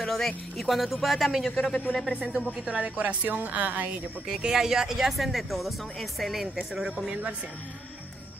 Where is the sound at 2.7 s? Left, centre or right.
Right.